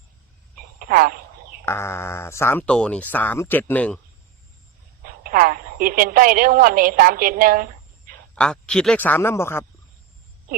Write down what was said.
ค่ะ สามโตนี่ 371 ค่ะขีดเส้นใต้เรื่องงวดนี้371 อ่ะขีดเลข3นำบ่ครับ